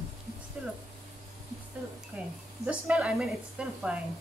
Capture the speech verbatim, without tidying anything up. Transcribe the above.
It's still, it's still okay. The smell, I mean, it's still fine.